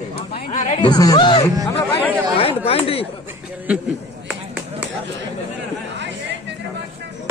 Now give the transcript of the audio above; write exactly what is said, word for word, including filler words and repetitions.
Decide right. Point point.